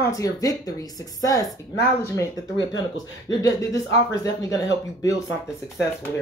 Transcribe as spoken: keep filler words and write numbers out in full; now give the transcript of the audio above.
Here, victory, success, acknowledgement, the Three of Pentacles. You're de- this offer is definitely gonna help you build something successful here.